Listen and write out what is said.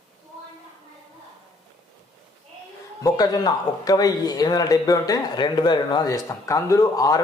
మొక్కజొన్న 1870 ఉంటే 2200 చేస్తాం. కందులు 6.